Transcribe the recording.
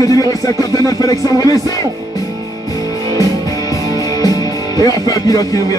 Numéro 59, Alexandre Besson. Et enfin, un pilote qui nous vient.